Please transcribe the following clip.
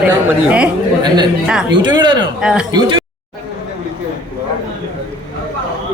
മതിയോ? YouTube ഇടാനാണോ? YouTube.